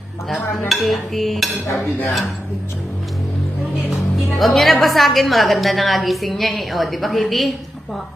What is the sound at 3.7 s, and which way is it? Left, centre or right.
Music, centre.